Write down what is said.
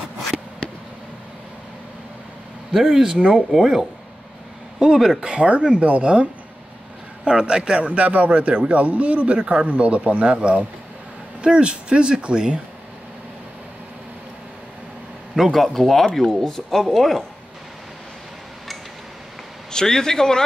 There is no oil. A little bit of carbon buildup. I don't like that valve right there. We got a little bit of carbon buildup on that valve. There's physically no globules of oil. So you think what